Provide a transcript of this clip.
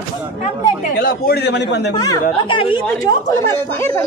Complaint. ಕೆಲ ಪೋಡಿದೆ ಮನಿ ಪಂದೆ. ಈತ ಜೋಕುಲು.